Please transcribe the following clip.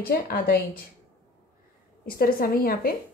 Inch है, आधा inch. इस तरह से हमें यहाँ पे।